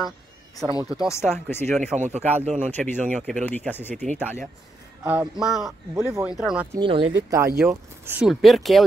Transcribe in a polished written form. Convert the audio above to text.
Sarà molto tosta, in questi giorni fa molto caldo, non c'è bisogno che ve lo dica se siete in Italia, ma volevo entrare un attimino nel dettaglio sul perché ho